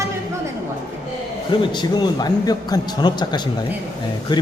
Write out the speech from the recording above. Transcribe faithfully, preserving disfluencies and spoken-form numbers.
풀어내는 것 같아요. 그러면 지금은 완벽한 전업 작가신가요? 네네. 네, 그림.